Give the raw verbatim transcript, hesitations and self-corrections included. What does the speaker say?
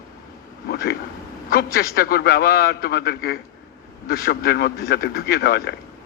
মোটেই না। খুব চেষ্টা করবে আবার তোমাদেরকে দুঃস্বপ্নের মধ্যে যাতে ঢুকিয়ে দেওয়া যায়।